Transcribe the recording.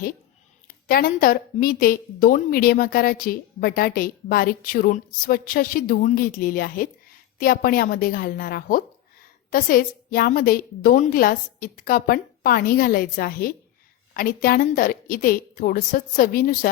त्यानंतर मी ते 2 मीडियम आकाराचे बटाटे बारीक चिरून स्वच्छ अशी धुवून घेतलेले आहेत, ते आपण यामध्ये घालणार आहोत. तसेच यामध्ये 2 ग्लास इतका आपण पाणी घालायचं आहे आणि त्यानंतर इथे थोडंसं चवीनुसार.